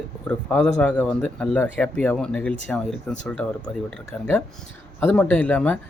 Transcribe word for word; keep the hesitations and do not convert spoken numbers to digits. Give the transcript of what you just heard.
ஒரு ஃபாதர்ஸாக வந்து நல்லா ஹாப்பியாகவும் நெகிழ்ச்சியாகவும் இருக்குதுன்னு சொல்லிட்டு அவர் பதிவிட்டிருக்காருங்க. அது மட்டும் இல்லாமல்.